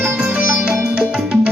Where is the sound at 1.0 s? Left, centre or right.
Centre.